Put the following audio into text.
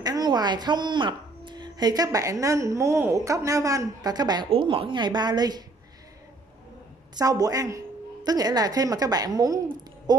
Ăn hoài không mập thì các bạn nên mua ngũ cốc Navan và các bạn uống mỗi ngày 3 ly sau bữa ăn. Tức nghĩa là khi mà các bạn muốn uống.